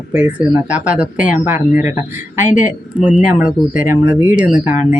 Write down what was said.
Surprise എന്നൊക്കെ. അപ്പോൾ അതൊക്കെ ഞാൻ പറഞ്ഞു തരാം കേട്ടോ. അതിന്റെ മുന്നേ നമ്മളെ കൂട്ടുകാർ നമ്മളെ വീഡിയോ ഒന്ന് കാണണേ.